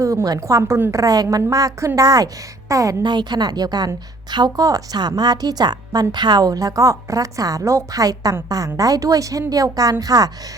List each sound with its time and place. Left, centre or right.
0.0 s a woman's voice: right
3.0 s a woman's voice: right
4.6 s a woman's voice: right
4.9 s a woman's voice: right